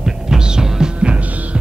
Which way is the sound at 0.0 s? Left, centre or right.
Centre.